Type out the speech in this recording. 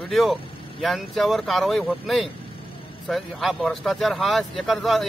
Video यांच्यावर कारवाई होत नाही. हा भ्रष्टाचार हा एकाचा.